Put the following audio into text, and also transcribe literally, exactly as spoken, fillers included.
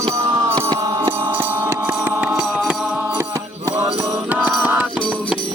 বলো না তুমি।